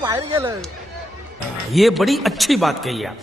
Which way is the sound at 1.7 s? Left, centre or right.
Centre.